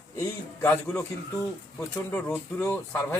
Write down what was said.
এই গাছগুলো কিন্তু প্রচণ্ড রোদ্দুরেও সার্ভাইভ।